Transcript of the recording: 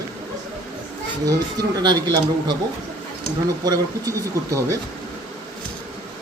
এভাবে তিনটা নারিকেল আমরা উঠাবো। উঠানোর পরে আবার কুচি কুচি করতে হবে।